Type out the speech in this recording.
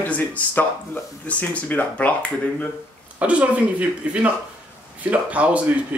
Does it stop? There seems to be that block with England. I just don't think if you're not pals with these people.